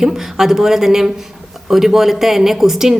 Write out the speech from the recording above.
അതുപോലെ തന്നെ ഒരുപോലത്തെ തന്നെ ക്വസ്റ്റ്യൻസ്.